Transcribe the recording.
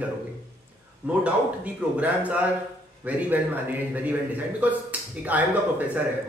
करोगे। No doubt the programs are very well managed, very well designed, because एक IIM का professor है।